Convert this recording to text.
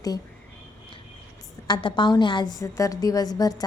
आता पाहुणे आज तर दिवसभर.